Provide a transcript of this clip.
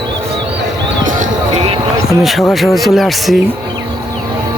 আমি সকাল সকাল চলে আসছি।